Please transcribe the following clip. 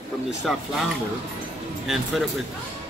From the stuffed flounder and put it with